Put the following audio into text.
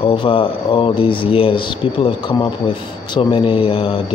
Over all these years, people have come up with so many.